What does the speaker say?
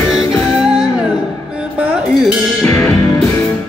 Ringing in my ear.